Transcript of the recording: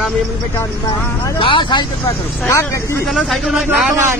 ना साइकिल पर ना चलो साइकिल में। ना।